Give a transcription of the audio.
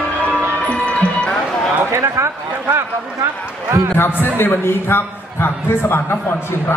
โอเคนะครับช่างภาพขอบคุณครับ นะครับซึ่งในวันนี้ครับทางเทศบาลนครเชียงราย